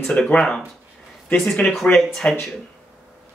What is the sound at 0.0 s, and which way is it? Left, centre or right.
Speech, centre.